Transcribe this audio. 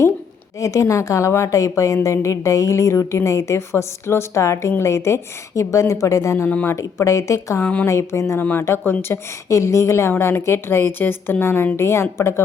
ఇదైతే నాకు అలవాటు అయిపోయిందండి. డైలీ రొటీన్ అయితే ఫస్ట్లో స్టార్టింగ్లో అయితే ఇబ్బంది పడేదాన్ని అనమాట. ఇప్పుడైతే కామన్ అయిపోయింది అనమాట. కొంచెం ఎర్లీగా లేవడానికే ట్రై చేస్తున్నానండి. అప్పటికప్పుడు.